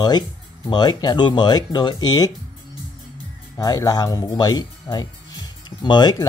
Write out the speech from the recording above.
MX, MX là đuôi MX, đuôi IX. Đấy là hàng của Mỹ. Đấy. MX.